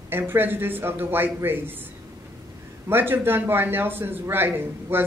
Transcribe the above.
And prejudice of the white race. Much of Dunbar Nelson's writing was